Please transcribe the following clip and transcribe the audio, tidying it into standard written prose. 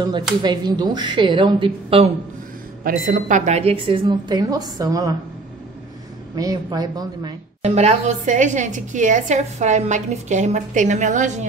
Aqui vai vindo um cheirão de pão, parecendo padaria que vocês não têm noção, olha lá. Meu pai, é bom demais. Lembrar vocês, gente, que essa Air Fry Magnificérrima tem na minha lojinha.